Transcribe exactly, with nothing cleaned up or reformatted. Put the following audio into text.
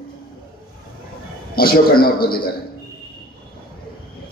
ಅಶೋಕ್ ಅಣ್ಣವ್ರು ಬಂದಿದ್ದಾರೆ.